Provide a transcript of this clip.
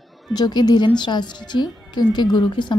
जो कि धीरेन्द्र शास्त्री जी के उनके गुरु के।